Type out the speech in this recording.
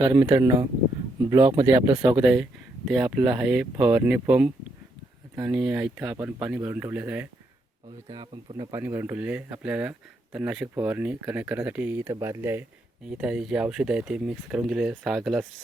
तर मित्रांनो, ब्लॉगमध्ये आपलं स्वागत आहे. ते आपलं आहे फवारणी पंप आणि इथं आपण पाणी भरून ठेवलेलं आहे. इथं आपण पूर्ण पाणी भरून ठेवलेले आहे. आपल्याला तणनाशक फवारणी करण्यासाठी इथं बादली आहे. इथं जे औषध आहे ते मिक्स करून दिले आहे. 6 ग्लास.